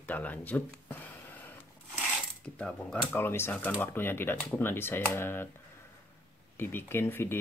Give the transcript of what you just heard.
Kita lanjut, kita bongkar. Kalau misalkan waktunya tidak cukup, nanti saya dibikin video.